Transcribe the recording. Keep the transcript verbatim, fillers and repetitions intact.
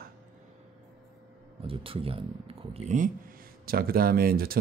아주 특이한 고기. 자, 그 다음에 이제.